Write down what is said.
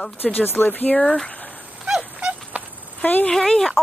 To just live here. Hey, hey.